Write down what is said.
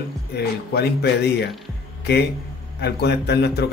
El cual impedía que al conectar nuestro